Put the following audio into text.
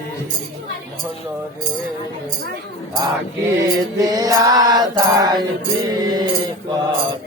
মনরে ফাঁকি দিয়া থাকবি।